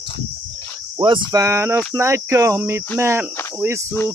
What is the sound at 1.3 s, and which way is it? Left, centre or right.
Speech, right.